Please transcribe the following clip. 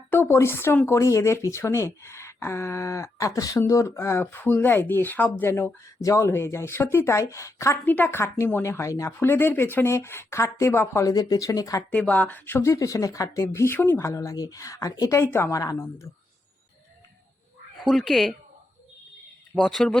এত পরিশ্রম করি এদের পিছনে, এত সুন্দর ফুল দেয়, দিয়ে সব যেন জল হয়ে যায়। সত্যি তাই, খাটনিটা খাটনি মনে হয় না। ফুলেদের পেছনে খাটতে বা ফলেদের পেছনে খাটতে বা সবজির পেছনে খাটতে ভীষণই ভালো লাগে, আর এটাই তো আমার আনন্দ। ফুলকে বছর।